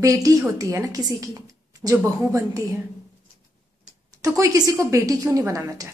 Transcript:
बेटी होती है ना किसी की जो बहू बनती है, तो कोई किसी को बेटी क्यों नहीं बनाना चाहता?